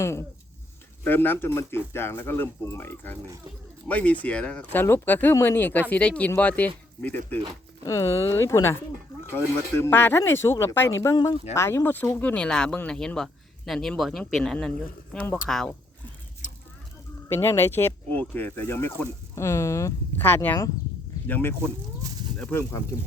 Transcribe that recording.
เติมน้ำจนมันจืดจางแล้วก็เริ่มปรุงใหม่อีกครั้งหนึ่งไม่มีเสียนะครับ สรุปก็คือมื้อนี้ก็สิได้กินบ่ติ มีแต่เติม เอ้ยพุ่นน่ะ เขาเอิ้นว่าเติม ปลาท่านได้สุกแล้วไปนี่เบิ่งเบิ่งปลายังบ่สุกอยู่นี่ล่ะเบิ่งน่ะเห็นบ่นั่นเห็นบ่ยังเป็นอันนั้นอยู่ยังบ่ขาว เป็นยังไงเชฟ โอเค แต่ยังไม่ข้น อืมขาดหยัง ยังไม่ข้นเพิ่มความเข้ม